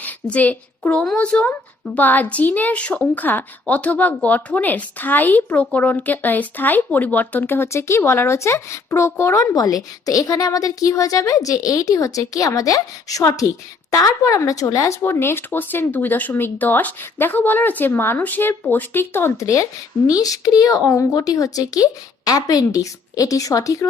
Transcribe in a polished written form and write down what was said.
যে ক্রোমোজোম বা জিনের সংখ্যা অথবা গঠনের স্থায়ী প্রকরণকে, স্থায়ী পরিবর্তনকে হচ্ছে কি বলা রয়েছে? প্রকরণ বলে। তো এখানে আমাদের কি হয়ে যাবে যে এইটি হচ্ছে কি আমাদের সঠিক। তারপর আমরা চলে আসবো নেক্সট কোশ্চেন 2.10। দেখো বলা রয়েছে মানুষের পৌষ্টিকতন্ত্রের নিষ্ক্রিয় অঙ্গটি হচ্ছে কি অ্যাপেন্ডিক্স, এটি সঠিক।